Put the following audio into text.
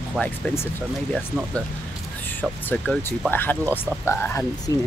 Quite expensive, so maybe that's not the shop to go to, but I had a lot of stuff that I hadn't seen.